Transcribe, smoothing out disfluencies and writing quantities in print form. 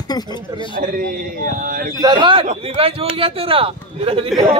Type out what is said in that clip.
अरे यार सरवन रिवेंज हो गया तेरा।